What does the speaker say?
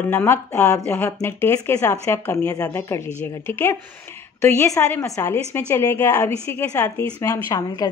नमक जो है अपने टेस्ट के हिसाब से आप कम या ज़्यादा कर लीजिएगा, ठीक है। तो ये सारे मसाले इसमें चले गए। अब इसी के साथ ही इसमें हम शामिल कर